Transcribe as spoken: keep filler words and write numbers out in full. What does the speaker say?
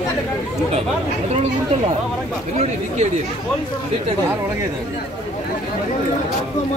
ಅದರೊಳಗೆ ಉಂಟಲ್ಲ ನೋಡಿ, ಡಿಕ್ಕಿ ಅಡಿಯಲ್ಲಿ ಒಳಗೆ ಇದೆ.